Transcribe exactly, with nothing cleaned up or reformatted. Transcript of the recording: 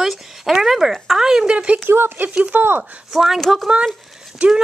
And remember, I am gonna pick you up if you fall. Flying Pokemon, do not.